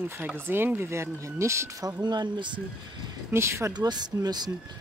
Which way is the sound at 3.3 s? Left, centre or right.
Right.